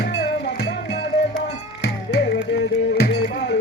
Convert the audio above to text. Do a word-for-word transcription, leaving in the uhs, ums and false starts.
भक्तांना देता. देव जय देव जय बाळू.